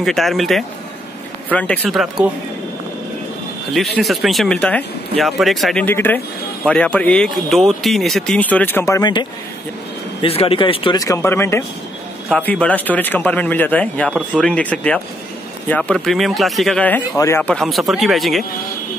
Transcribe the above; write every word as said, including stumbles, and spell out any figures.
के टायर मिलते हैं। फ्रंट एक्सल पर आपको लिफ्ट सस्पेंशन मिलता है। यहाँ पर एक साइड इंडिकेटर है और यहाँ पर एक दो तीन ऐसे तीन स्टोरेज कंपार्टमेंट है। इस गाड़ी का स्टोरेज कंपार्टमेंट है, काफी बड़ा स्टोरेज कंपार्टमेंट मिल जाता है। यहाँ पर फ्लोरिंग देख सकते हैं आप। यहाँ पर प्रीमियम क्लास लिखा गया है और यहाँ पर हम सफर की बैजिंग है।